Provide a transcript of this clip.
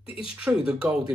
It's true the goal did